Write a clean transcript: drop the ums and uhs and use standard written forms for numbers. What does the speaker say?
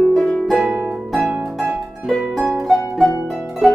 (no speech)